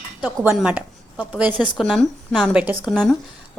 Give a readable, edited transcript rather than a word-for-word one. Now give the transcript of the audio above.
తక్కువ అనమాట. పప్పు వేసేసుకున్నాను, నానబెట్టేసుకున్నాను.